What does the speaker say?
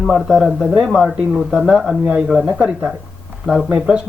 ಮಾಡ್ತಾರೆ ಅಂತಂದ್ರೆ ಮಾರ್ಟಿನ್ ಲೂಥರ್ನ ಅನುಯಾಯಿಗಳನ್ನ ಕರೀತಾರೆ. ನಾಲ್ಕನೇ ಪ್ರಶ್ನೆ.